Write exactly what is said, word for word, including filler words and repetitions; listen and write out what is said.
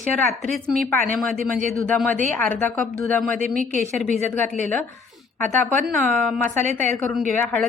रात्रीच मी पाण्यामध्ये म्हणजे दुधामध्ये अर्धा कप दुधामध्ये मी केशर भिजत घातलेलं. आता आपण मसाले तयार करून घेऊया. हळद.